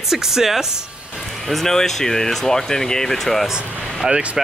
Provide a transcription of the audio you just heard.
Success. There's no issue. They just walked in and gave it to us. I was expecting.